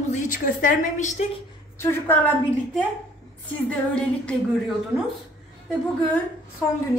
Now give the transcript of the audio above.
Hiç göstermemiştik. Çocuklarla birlikte siz de öylelikle görüyordunuz. Ve bugün son gün.